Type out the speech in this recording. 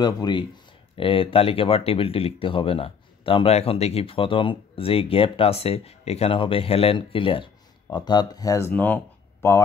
পুরোপুরি তালিকা বা টেবিলটি লিখতে হবে না। তো আমরা এখন দেখি প্রথম যে গ্যাপটা আছে এখানে হবে হেলেন কেলার, অর্থাৎ has no power.